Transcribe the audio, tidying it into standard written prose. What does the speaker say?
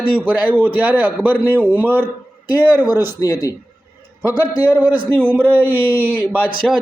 ઉપર આવ્યો ત્યારે અકબરની ઉંમર 13 વર્ષની હતી. ફક્ત 13 વર્ષની ઉંમરે એ બાદશાહ.